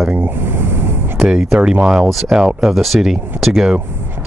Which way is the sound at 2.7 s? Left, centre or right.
Centre.